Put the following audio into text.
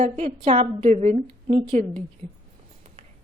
তাকে চাপ দেবেন নিচের দিকে।